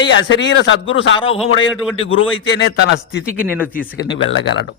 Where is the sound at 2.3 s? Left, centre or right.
Left.